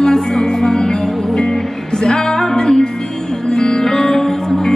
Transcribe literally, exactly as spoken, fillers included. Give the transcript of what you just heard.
Myself, I know, 'cause I've been feeling low.